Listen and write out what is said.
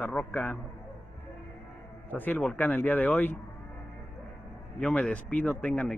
Roca. Pues así el volcán el día de hoy. Yo me despido, tengan